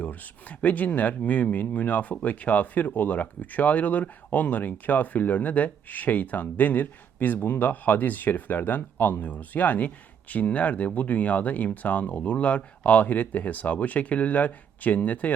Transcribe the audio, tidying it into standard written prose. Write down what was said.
Ve cinler mümin, münafık ve kafir olarak üçe ayrılır. Onların kafirlerine de şeytan denir. Biz bunu da hadis-i şeriflerden anlıyoruz. Yani cinler de bu dünyada imtihan olurlar, ahirette hesaba çekilirler, cennete.